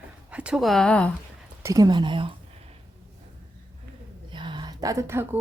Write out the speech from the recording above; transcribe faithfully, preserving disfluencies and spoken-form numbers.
화초가 되게 많아요. 야, 따뜻하고.